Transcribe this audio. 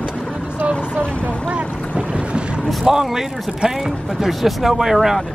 I just all of a sudden go whack. This long leader's a pain, but there's just no way around it.